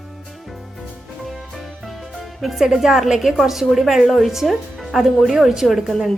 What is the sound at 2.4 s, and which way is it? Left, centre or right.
A woman's voice, centre.